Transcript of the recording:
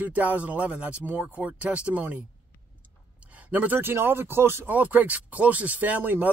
2011. That's more court testimony. Number 13, all of Craig's closest family, mother,